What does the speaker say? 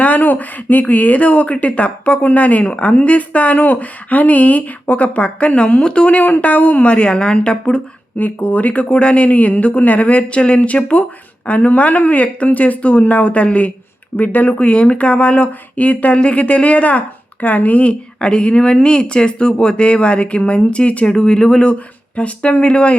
నీకు ఏదో ఒకటి తప్పకుండా నేను అందిస్తాను అని ఒక పక్క నమ్ముతూనే ఉంటావు. మరి అలాంటప్పుడు నీ కోరిక కూడా నేను ఎందుకు నెరవేర్చలేను చెప్పు? అనుమానం వ్యక్తం చేస్తూ ఉన్నావు తల్లి. బిడ్డలకు ఏమి కావాలో ఈ తల్లికి తెలియదా? కానీ అడిగినవన్నీ ఇచ్చేస్తూ పోతే వారికి మంచి చెడు విలువలు, కష్టం విలువ.